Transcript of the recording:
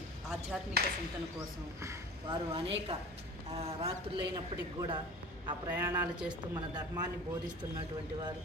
ఆధ్యాత్మిక చింతన కోసం వారు అనేక రాత్రులైనప్పటికి కూడా ఆ ప్రయాణాలు చేస్తూ మన ధర్మాన్ని బోధిస్తున్నటువంటి వారు.